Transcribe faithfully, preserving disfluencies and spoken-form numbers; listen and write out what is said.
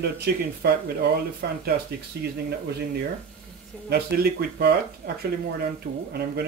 The chicken fat with all the fantastic seasoning that was in there. That's the liquid part, actually more than two, and I'm gonna